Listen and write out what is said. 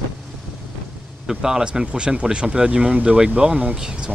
Je pars la semaine prochaine pour les championnats du monde de wakeboard, donc qui sont